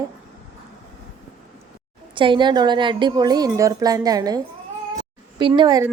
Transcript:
China dollar അടിപൊളി indoor plant ആണ്. പിന്നെ വരുന്ന.